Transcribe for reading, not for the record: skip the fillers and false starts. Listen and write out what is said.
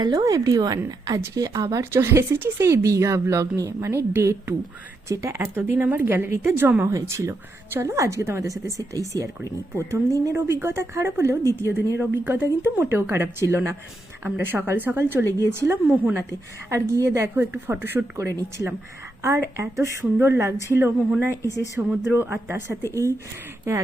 Hello everyone, আজকে আবার চলে এসেছি সেই দীঘা ব্লগ নিয়ে, মানে ডে 2, যেটা এতদিন আমার গ্যালারিতে জমা হয়েছিল। চলো আজকে তোমাদের সাথে সেটাই শেয়ার করে নিই। প্রথম দিনের অভিজ্ঞতা খারাপ হলেও দ্বিতীয় দিনের অভিজ্ঞতা কিন্তু মোটেও খারাপ ছিল না। আমরা সকাল সকাল চলে গিয়েছিলাম মোহনাতে, আর গিয়ে দেখো একটু ফটোশ্যুট করে নিচ্ছিলাম। আর এত সুন্দর লাগছিল মোহনায় এসে সমুদ্র আর তার সাথে এই।